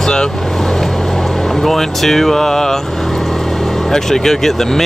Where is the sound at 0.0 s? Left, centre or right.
Centre.